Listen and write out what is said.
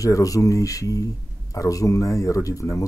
Že rozumnější a rozumné je rodit v nemocnici.